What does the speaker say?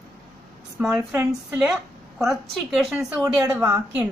Small ഫ്രണ്ട്സിൽ കുറച്ച് equations കൂടി അവിടെ ബാക്കിയുണ്ട്.